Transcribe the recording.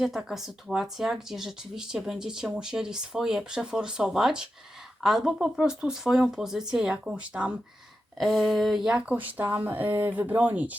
Taka sytuacja, gdzie rzeczywiście będziecie musieli swoje przeforsować albo po prostu swoją pozycję jakoś tam wybronić.